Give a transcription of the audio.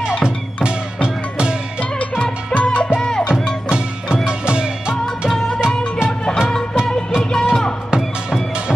生活返せ。東京電力反対企業。